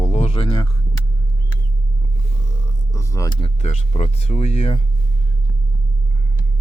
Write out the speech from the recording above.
Положеннях. Заднє теж працює.